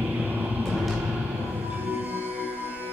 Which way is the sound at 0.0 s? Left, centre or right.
Right.